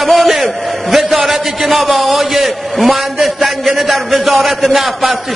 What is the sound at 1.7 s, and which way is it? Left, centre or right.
A man's voice, centre.